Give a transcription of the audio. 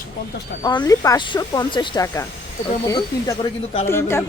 50 টাকা। অনলি 550 টাকা। এটার মধ্যে তিনটা করে কিন্তু কালার। তিনটা।